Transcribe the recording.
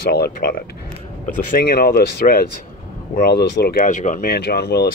Solid product. But the thing in all those threads where all those little guys are going, man, John Willis.